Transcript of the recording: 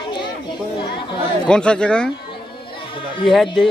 कौन सा जगह है? यह?